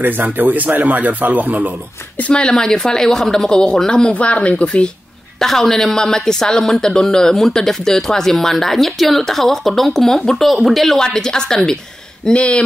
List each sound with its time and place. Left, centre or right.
0.0 s a man's voice: right
2.1 s speech: left
3.9 s speech: left
5.4 s speech: centre
11.0 s speech: centre
12.3 s speech: left